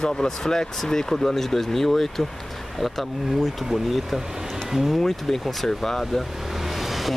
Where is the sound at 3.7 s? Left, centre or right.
Centre.